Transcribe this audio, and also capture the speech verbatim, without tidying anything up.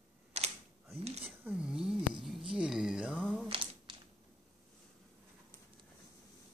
Are you telling me that you get love?